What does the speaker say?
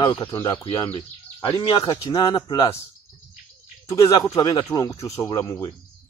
Naawe Katonda akuyambe. Ali myaka 80 plus, tugezaako tulabe nga tulongukyusa obulamu bwe.